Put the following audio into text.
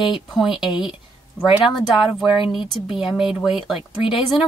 8.8, right on the dot of where I need to be. I made weight like 3 days in a